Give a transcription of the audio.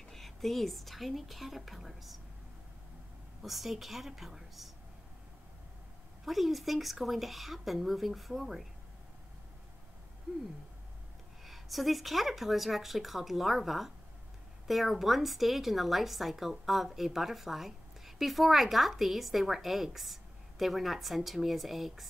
These tiny caterpillars will stay caterpillars. What do you think's going to happen moving forward? So these caterpillars are actually called larvae. They are one stage in the life cycle of a butterfly. Before I got these, they were eggs. They were not sent to me as eggs.